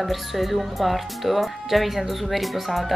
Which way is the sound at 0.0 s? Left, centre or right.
Centre.